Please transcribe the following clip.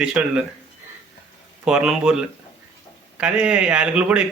వాళ్ళు పూర్ణం బూరెలు. కానీ యాలకులు కూడా.